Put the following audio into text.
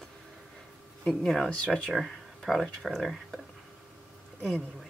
You know, stretch your product further. But anyway.